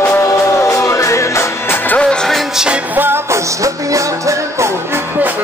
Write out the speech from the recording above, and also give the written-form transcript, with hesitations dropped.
Those windshield wipers slipping on tempo.